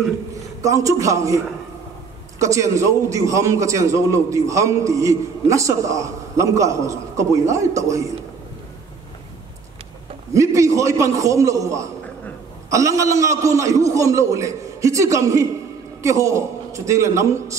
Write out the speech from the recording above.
Kangchup lhang hi kachen jou diu ham, kachen jou lou diu ham ti hi nasatah a lamkai ho jong kaboi lai tah u ahin. Mipi ho ipan khom lou uva, alang alanga kona ihu khom lou u le, hiche gam hi keiho, chuteng le nam.